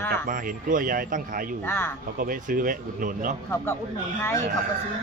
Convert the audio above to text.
กลับมาเห็นกล้วยยายตั้งขายอยู่ จ้า เขาก็แวะซื้อแวะอุดหนุนเนาะ เขาก็อุดหนุนให้เขาก็ซื้อ